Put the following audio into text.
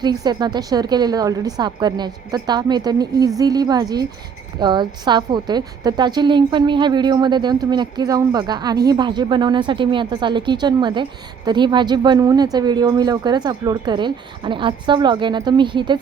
Tricks आहेत ना, त्या शेअर केलेल्या ऑलरेडी साफ करण्याची. तर त्या मेथडनी इझिली भाजी साफ होते. तर त्याची लिंक पण मी ह्या व्हिडिओमध्ये देऊन, तुम्ही नक्की जाऊन बघा. आणि ही भाजी बनवण्यासाठी मी आता चालले किचनमध्ये. तर ही भाजी बनवून याचा व्हिडिओ मी लवकरच अपलोड करेल. आणि आजचा व्लॉग आहे ना, तर मी इथेच.